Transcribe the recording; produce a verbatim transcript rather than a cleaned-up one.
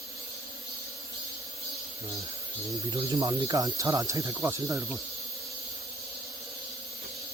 어, 밀원이 좀 많으니까 잘 안착이 될 것 같습니다, 여러분.